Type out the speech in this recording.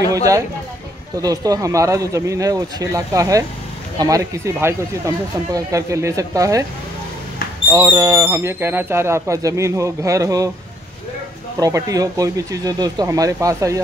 हो जाए। तो दोस्तों हमारा जो ज़मीन है वो 6 लाख का है। हमारे किसी भाई को चाहिए तो हमसे संपर्क करके ले सकता है। और हम ये कहना चाह रहे हैं, आपका ज़मीन हो, घर हो, प्रॉपर्टी हो, कोई भी चीज़ हो दोस्तों हमारे पास आइए।